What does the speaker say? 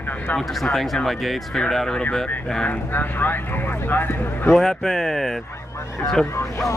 Looked at some things on my gates, figured out a little bit, and What happened?